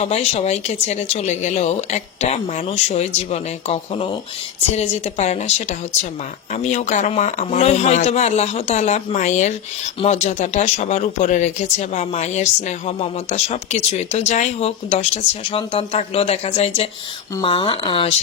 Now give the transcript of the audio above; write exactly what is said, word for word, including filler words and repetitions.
সবাই সবাইকে ছেড়ে চলে গেলেও একটা মানুষই জীবনে কখনো ছেড়ে যেতে পারে না, সেটা হচ্ছে মা। আমিও কারো মা, আমারও হয়তো বা আল্লাহ তাআলা মায়ের মর্যাদাটা সবার উপরে রেখেছে বা মায়ের স্নেহ মমতা সব কিছুই। তো যাই হোক, দশটা সন্তান থাকলেও দেখা যায় যে মা।